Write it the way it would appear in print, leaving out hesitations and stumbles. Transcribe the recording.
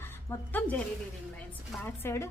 మొత్తం zari weaving lines. Back side.